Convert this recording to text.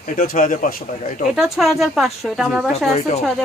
এটা 6500 টাকা। এটা 6500, এটা আমার বাসায় আছে। 6000।